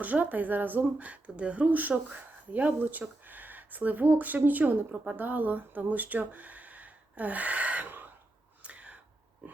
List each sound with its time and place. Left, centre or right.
0.0 s speech: right
8.6 s whispering: centre